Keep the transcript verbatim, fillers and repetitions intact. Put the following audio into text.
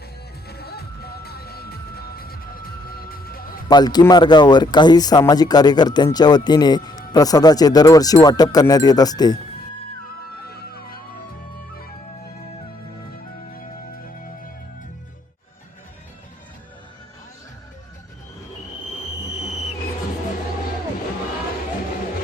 पालखी मार्गावर काही सामाजिक कार्यकर्त्यांच्या वतीने प्रसादाचे दरवर्षी वाटप करण्यात येत असते.